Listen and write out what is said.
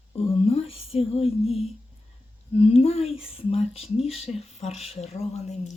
У нас сьогодні найсмачніше фаршироване м'ясо.